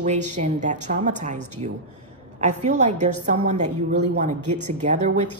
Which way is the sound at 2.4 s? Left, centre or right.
Right.